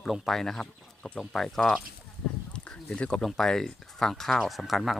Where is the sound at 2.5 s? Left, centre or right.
Centre.